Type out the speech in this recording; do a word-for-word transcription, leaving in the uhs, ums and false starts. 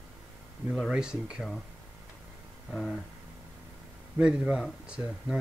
Miller racing car, uh, made in about uh,